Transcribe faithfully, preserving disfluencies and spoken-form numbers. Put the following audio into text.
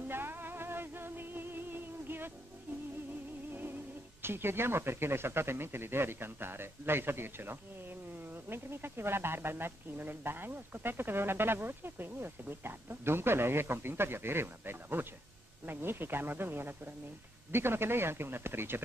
Naso mi inghiottì. Ci chiediamo perché le è saltata in mente l'idea di cantare. Lei sa dircelo? Che, mm, mentre mi facevo la barba al mattino nel bagno ho scoperto che avevo una bella voce e quindi ho seguitato. Dunque lei è convinta di avere una bella voce. Magnifica, a modo mio naturalmente. Dicono che lei è anche un'attrice.